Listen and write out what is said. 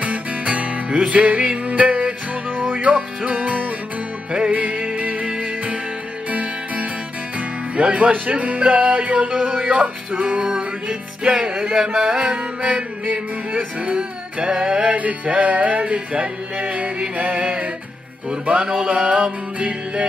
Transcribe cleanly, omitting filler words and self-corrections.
Üzerinde çulu yoktur hey. Göl başında yolu yoktur, git gelemem emmim kızı. Tel tel tellerine kurban olam dille.